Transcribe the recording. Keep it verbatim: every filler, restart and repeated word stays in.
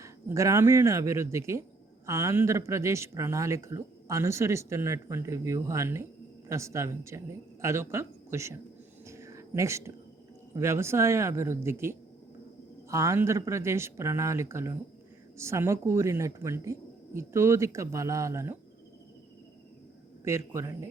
గ్రామీణ అభివృద్ధికి ఆంధ్రప్రదేశ్ ప్రణాళికలు అనుసరిస్తున్నటువంటి వ్యూహాన్ని ప్రస్తావించండి. అదొక క్వశ్చన్. నెక్స్ట్, వ్యవసాయ అభివృద్ధికి ఆంధ్రప్రదేశ్ ప్రణాళికలను సమకూరినటువంటి ఇతోధిక బలాలను పేర్కొనండి.